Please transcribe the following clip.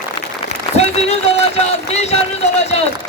Sözünüz olacağız, vicdanınız olacağız.